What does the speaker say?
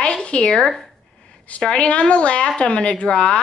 Right here, starting on the left, I'm going to draw.